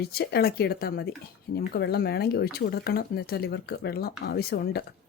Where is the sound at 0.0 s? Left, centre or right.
Left.